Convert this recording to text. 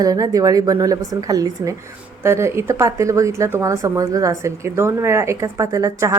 ना, दिवाळी बनवल्यापासून खाल्लीच नाही. तर इथं पातेलं बघितलं, तुम्हाला समजलंच असेल की दोन वेळा एकाच पातेल्यात चहा.